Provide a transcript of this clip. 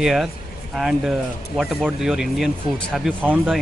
Here, and what about your Indian foods? Have you found the